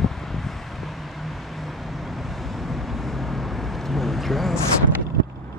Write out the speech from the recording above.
Holy cow.